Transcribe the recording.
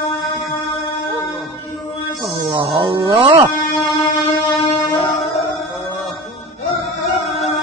Allah Allah.